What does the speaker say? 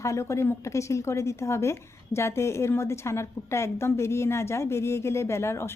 ভালো করে মুখটাকে সিল করে দিতে হবে, যাতে এর মধ্যে ছানার পুরটা একদম বেরিয়ে না যায়। বেরিয়ে গেলে বেলার।